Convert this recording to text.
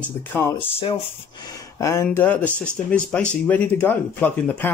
Into the car itself, and the system is basically ready to go. Plug in the power.